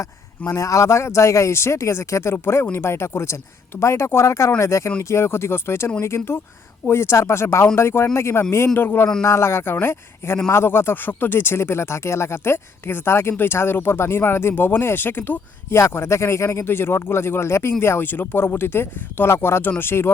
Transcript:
মানে আলাদা জায়গায় এসে, ঠিক আছে, ক্ষেতের উপরে উনি বাড়িটা করেছেন। তো বাড়িটা করার কারণে দেখেন উনি কীভাবে ক্ষতিগ্রস্ত হয়েছেন। উনি কিন্তু ওই যে চারপাশে বাউন্ডারি করেন না কিংবা মেন ডোরগুলো না লাগার কারণে এখানে মাদকাসক্ত যে ছেলেপেলে থাকে এলাকাতে, ঠিক আছে, তারা কিন্তু এই ছাদের উপর বা নির্মাণাধীন ভবনে এসে কিন্তু ইয়া করে। দেখেন এখানে কিন্তু এই যে রডগুলো যেগুলো ল্যাপিং দেওয়া হয়েছিল পরবর্তীতে তলা করার জন্য, সেই রড।